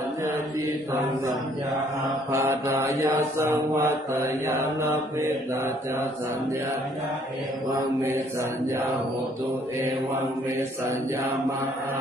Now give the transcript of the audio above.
Yadidaṃ saññā ābādhāya saṃvatteyya, labbhetha ca saññāya, evaṃ me saññā hotu, evaṃ me saññā mā